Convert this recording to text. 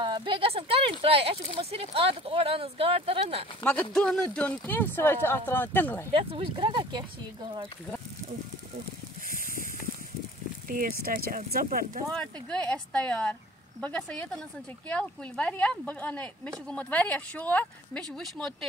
بیٚیہِ گژھن کَرٕنۍ ٹرٛاے، اَسہِ چھُ گوٚمُت صرف عادت اورٕ اَنَس گاڈ تہٕ رَنان۔ مگر دۄہ نہٕ دیُن کینٛہہ، سُہ چھِ اَتھ ترٛاوان تٮ۪نٛگلَے۔ دِ ژٕ وٕچھ گرٛٮ۪کا کیٛاہ چھِ یہِ گاڈ۔ ٹیسٹ ہا چھِ اَتھ زبردست۔ گاڈ تہِ گٔے اَسہِ تیار۔ بہٕ گژھٕ ییٚتٮ۪ن چھِ کیلہٕ کُلۍ واریاہ، بہٕ اَنَے، مےٚ چھُ گوٚمُت واریاہ شوق، مےٚ چھُ وٕچھمُت تہِ۔